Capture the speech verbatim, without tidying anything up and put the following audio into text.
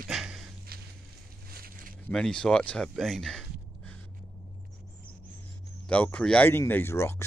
Many sites have been. They were creating these rocks.